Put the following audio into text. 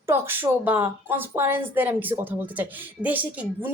Talk show বা কনফারেন্সদের আমি কিছু কথা বলতে চাই। দেশে কি গুণী